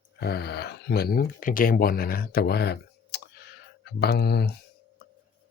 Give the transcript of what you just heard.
เหมือนกางเกงบอลนะแต่ว่า บาง